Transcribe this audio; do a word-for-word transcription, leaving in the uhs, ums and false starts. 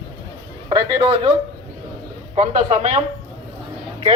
ప్రతిరోజు కొంత సమయం.